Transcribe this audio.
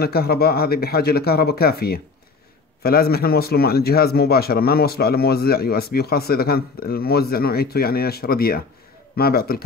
كهرباء، هذه بحاجة لكهرباء كافية، فلازم إحنا نوصله مع الجهاز مباشرة، ما نوصله على موزع USB، وخاصة إذا كانت الموزع نوعيته يعني إيش رديئة، ما بيعطي.